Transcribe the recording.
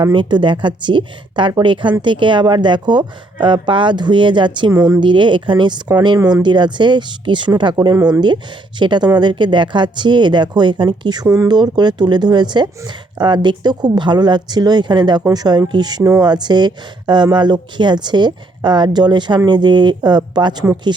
সামনে একটু দেখাচ্ছি। তারপরে এখান থেকে আবার দেখো পা ধুয়ে যাচ্ছি মন্দিরে। এখানে ইস্কনের মন্দির আছে, কৃষ্ণ ঠাকুরের মন্দির, সেটা তোমাদেরকে দেখাচ্ছি। দেখো এখানে কি সুন্দর করে তুলে ধরেছে, আর দেখতেও খুব ভালো লাগছিল। এখানে দেখো স্বয়ং কৃষ্ণ আছে, মা লক্ষ্মী আছে, আর জলের সামনে যে পাঁচমুখী।